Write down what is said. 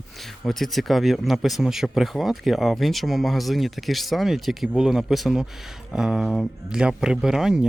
Оці цікаві, написано, що прихватки, а в іншому магазині такі ж самі, тільки було написано для прибирання.